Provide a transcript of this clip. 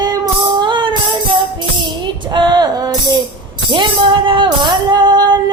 મોરના પીઠાને, હે મારા વાલા.